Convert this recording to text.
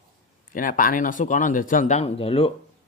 Ki nek pakane nesu kono njajal ndang njaluk.